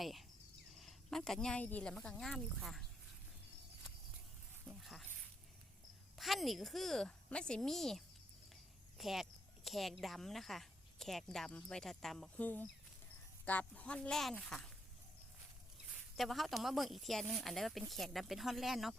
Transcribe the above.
มันก็ใหญ่ดีแล้วมันก็งามอยู่ค่ะ เนี่ยค่ะ พันธุ์นี่ก็คือมันสิมี แขกดำนะคะ แขกดำไว้ถ้าตำบักฮุ่ง กับฮอลแลนด์ค่ะ แต่ว่าเราต้องมาเบิ่งอีกเทียนึง อันใดว่าเป็นแขกดำเป็นฮอลแลนด์เนาะ